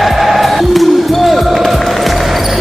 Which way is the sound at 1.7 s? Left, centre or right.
Centre.